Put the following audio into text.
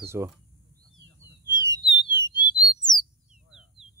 So.